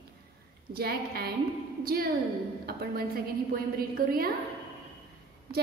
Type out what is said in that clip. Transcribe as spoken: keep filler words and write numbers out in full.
Jack and Jill. आपण once again he poem read करूया.